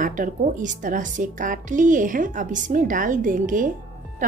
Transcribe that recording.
टमाटर को इस तरह से काट लिए हैं, अब इसमें डाल देंगे।